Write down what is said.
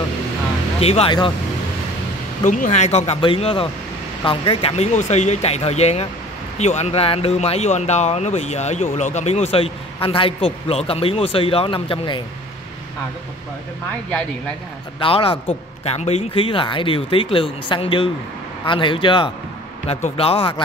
Chỉ vậy thôi, đúng hai con cảm biến đó thôi. Còn cái cảm biến oxy ấy, chạy thời gian á, ví dụ anh ra anh đưa máy vô anh đo nó bị ví dụ lỗi cảm biến oxy, anh thay cục lỗi cảm biến oxy đó 500 ngàn. À, cái cục ở trên máy dây điện lên đó hả? Đó là cục cảm biến khí thải điều tiết lượng xăng dư, anh hiểu chưa? Là cục đó hoặc là.